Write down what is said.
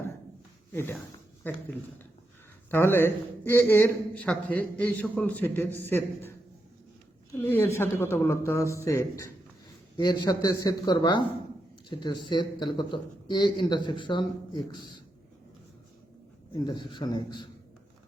এটা 1, 3, 4। তাহলে এ এর সাথে এই সকল সেটের সেট, তাহলে এর সাথে কত বলতো? সেট, এর সাথে সেট করবা, সেটের সেট, তাহলে কত? A intersection X intersection X.